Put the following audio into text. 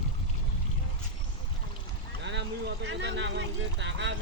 না না, মুই অত কথা না কং যে টাকা।